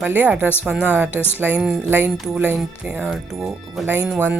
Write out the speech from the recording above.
ಅಲ್ಲಿ address 1, address line 2, line 2, line 1.